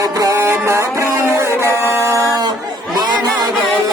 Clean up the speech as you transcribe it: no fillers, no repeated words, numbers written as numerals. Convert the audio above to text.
ప్రేమ ప్రియుడా. మనగల.